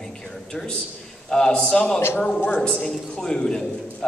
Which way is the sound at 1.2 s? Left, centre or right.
Centre.